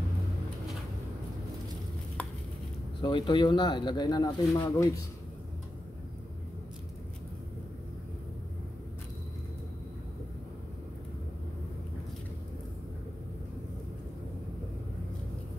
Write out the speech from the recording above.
So ito yun na, ilagay na natin mga gawiks.